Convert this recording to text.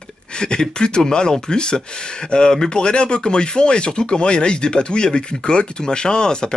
Et plutôt mal en plus. Mais pour regarder un peu comment ils font et surtout comment il y en a, ils se dépatouillent avec une coque et tout machin, ça permet.